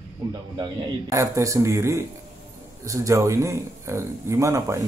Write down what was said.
Undang-undangnya itu. RT sendiri sejauh ini gimana Pak?